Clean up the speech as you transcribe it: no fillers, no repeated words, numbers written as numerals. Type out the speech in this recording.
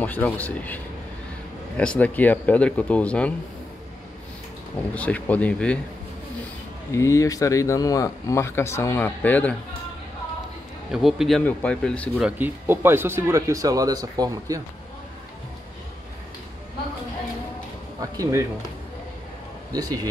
Mostrar a vocês. Essa daqui é a pedra que eu estou usando, como vocês podem ver. E eu estarei dando uma marcação na pedra. Eu vou pedir a meu pai para ele segurar aqui. Ô pai, só segura aqui o celular dessa forma aqui, ó. Aqui mesmo, desse jeito.